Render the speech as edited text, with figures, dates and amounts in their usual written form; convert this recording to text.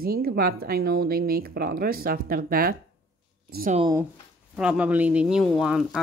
But I know they make progress after that, so probably the new one.